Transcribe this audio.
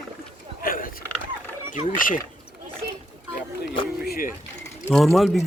Evet. Gibi bir şey. Yaptığı gibi bir şey. Normal bir